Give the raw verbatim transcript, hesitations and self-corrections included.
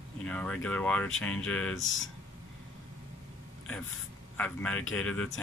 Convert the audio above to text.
You know, regular water changes. If I've medicated the tank.